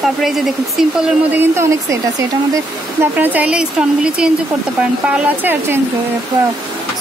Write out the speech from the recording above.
তারপরে এই যে দেখুন সিম্পলের মধ্যে কিন্তু অনেক সেট আছে। এটার মধ্যে আপনারা চাইলে স্টোনগুলি চেঞ্জও করতে পারেন, পাল আছে আর চেঞ্জ।